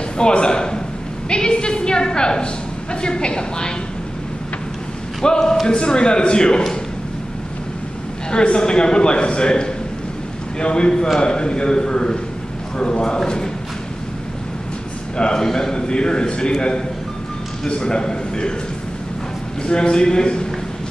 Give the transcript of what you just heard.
What was that? Maybe it's just in your approach. What's your pickup line? Well, considering that it's you, there is something I would like to say. You know, we've been together for a while, and we met in the theater, and it's fitting that this would happen in the theater. Mr. MC, please.